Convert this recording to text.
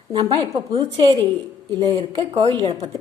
நம்ம இப்போ புதுச்சேரியில் இருக்க கோயில்களை பற்றி.